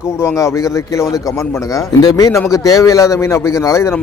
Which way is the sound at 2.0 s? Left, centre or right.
Left.